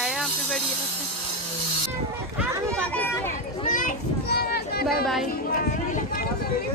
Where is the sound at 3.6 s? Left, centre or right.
Left.